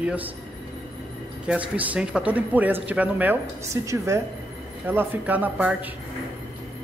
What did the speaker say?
Dias, que é suficiente para toda impureza que tiver no mel, se tiver, ela ficar na parte.